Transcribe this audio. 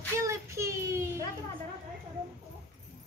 Philippines.